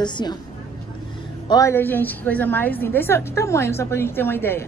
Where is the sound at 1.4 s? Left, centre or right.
Centre.